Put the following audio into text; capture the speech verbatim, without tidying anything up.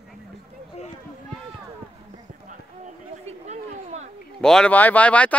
Bora, vai, vai, vai, tá.